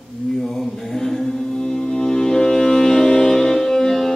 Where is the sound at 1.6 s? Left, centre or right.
Centre.